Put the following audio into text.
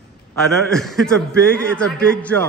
I know, it's a big jump.